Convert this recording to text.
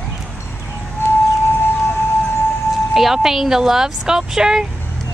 Are y'all painting the love sculpture?